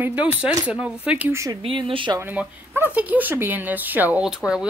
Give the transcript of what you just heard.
Made no sense. I don't think you should be in this show anymore. I don't think you should be in this show, old square wheel.